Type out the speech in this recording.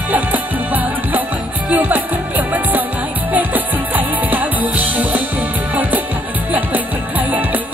หลังจากผู้บ่าวที่เขาไปอยู่บ้านคนเดียวมันเศร้าหลายเลยตัดสินใจไปหาหมู่หมู่เอ้ยเป็นเขาเจ็บหลายอยากไปคนไทยอยากไป